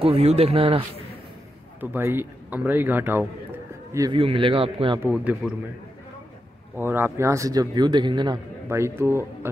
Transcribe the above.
को व्यू देखना है ना तो भाई अमराई घाट आओ, ये व्यू मिलेगा आपको यहाँ पे उदयपुर में। और आप यहाँ से जब व्यू देखेंगे ना भाई तो।